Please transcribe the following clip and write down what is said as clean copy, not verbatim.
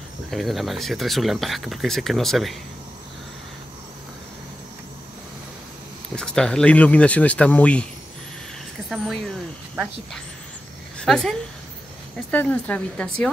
Ahí viene la Marecía, trae su lámpara, porque dice que no se ve. Es que la iluminación está muy... Es que está muy bajita. Sí. Pasen. Esta es nuestra habitación.